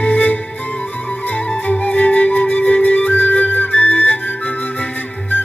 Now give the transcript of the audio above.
(no speech)